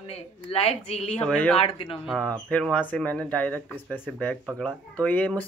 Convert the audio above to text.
Life जी ली हमने 8 दिनों में। हाँ, फिर वहाँ से मैंने डायरेक्ट इस पे से बैग पकड़ा, तो ये मुझ।